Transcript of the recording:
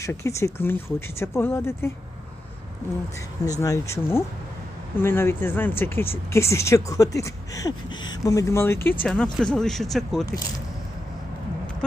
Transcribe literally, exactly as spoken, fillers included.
Киця, яку мені хочеться погладити. От, не знаю чому. Ми навіть не знаємо, це киця, киця чи котик. Бо ми думали киця, а нам сказали, що це котик.